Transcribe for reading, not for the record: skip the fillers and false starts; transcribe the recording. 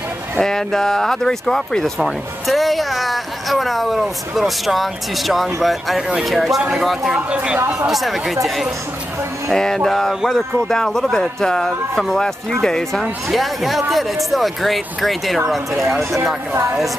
And how'd the race go out for you this morning? Today, I went out a little strong, too strong, but I didn't really care. I just want to go out there and just have a good day. And weather cooled down a little bit from the last few days, huh? Yeah, it did. It's still a great, great day to run today. I'm not gonna lie. It's